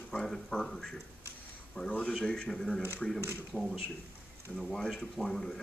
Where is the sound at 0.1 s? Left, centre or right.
Centre.